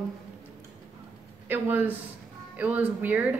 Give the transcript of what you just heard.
It was weird.